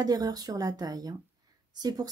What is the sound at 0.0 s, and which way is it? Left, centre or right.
Speech, right.